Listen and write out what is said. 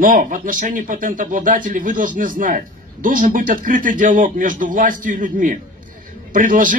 Но в отношении патентообладателей вы должны знать, должен быть открытый диалог между властью и людьми.